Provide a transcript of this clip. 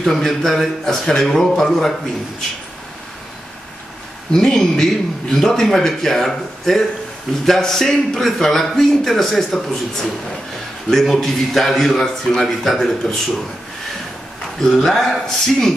Ambientale a scala Europa, allora 15. NIMBY, il Not in My Backyard, è da sempre tra la quinta e la sesta posizione. L'emotività, l'irrazionalità delle persone. La